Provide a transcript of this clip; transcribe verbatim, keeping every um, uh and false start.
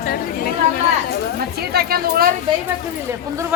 ಮತ್ತ್ ಚೀಟ್ ಹಾಕ್ಯಂದ್ ಉಳಾರಿ ಬೈಬೇಕು ಇಲ್ಲಿ ಕುಂದ್ರ.